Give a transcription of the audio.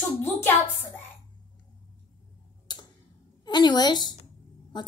So look out for that. Anyways, let's